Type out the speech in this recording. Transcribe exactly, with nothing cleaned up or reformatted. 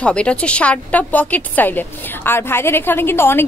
হবে। এটা হচ্ছে শার্টটা পকেট স্টাইলে। আর ভাইদের এখানে কিন্তু অনেক।